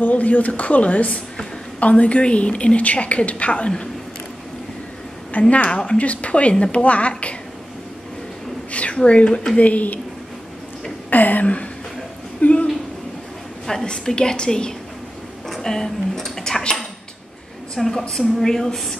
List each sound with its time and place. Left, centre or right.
0.0 s a woman's voice: left
5.5 s a woman's voice: left
8.7 s speech: left
9.6 s a woman's voice: left
11.1 s speech: left
12.4 s a sound: left
13.7 s a woman's voice: centre
15.4 s a sound: centre
17.7 s speech: centre